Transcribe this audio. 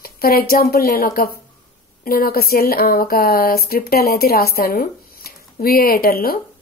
For example నేను ఒక script అనేది రాస్తాను వీడియో ఎడిటర్లో.